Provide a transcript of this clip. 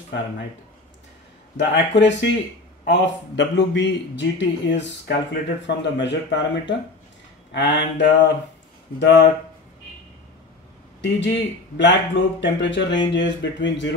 Fahrenheit. The accuracy of WBGT is calculated from the measured parameter, and the TG black globe temperature range is between 0